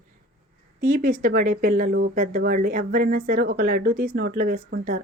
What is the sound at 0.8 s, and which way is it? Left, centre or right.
Speech, right.